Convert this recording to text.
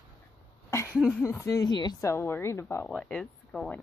You're so worried about what is going